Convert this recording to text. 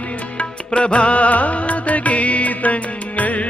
പ്രഭാതഗീതങ്ങൾ.